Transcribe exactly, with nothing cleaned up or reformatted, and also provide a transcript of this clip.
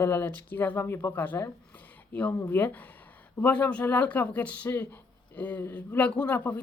Laleczki, zaraz Wam je pokażę i omówię. Uważam, że lalka w G trzy, y, Laguna powinna.